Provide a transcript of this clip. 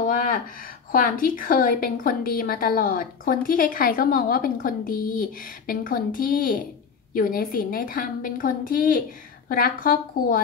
ว่าความที่เคยเป็นคนดีมาตลอด คนที่ใครๆก็มองว่าเป็นคนดี เป็นคนที่อยู่ในศีลในธรรม เป็นคนที่รักครอบครัว